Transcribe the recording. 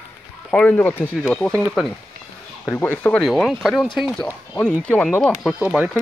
파워레인저 같은 시리즈가 또 생겼다니. 그리고 엑서가리온, 가리온 체인저. 아니, 인기가 많나봐. 벌써 많이.